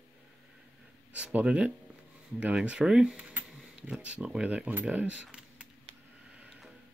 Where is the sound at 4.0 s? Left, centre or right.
Right.